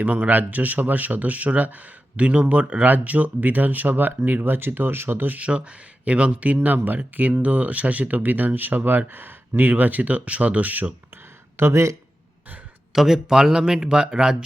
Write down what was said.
এবং রাজ্যসভার সদস্যরা, 2 নম্বর রাজ্য বিধানসভা নির্বাচিত সদস্য এবং 3 নম্বর কেন্দ্রশাসিত বিধানসভার নির্বাচিত সদস্য। তবে পার্লামেন্ট বা রাজ্য।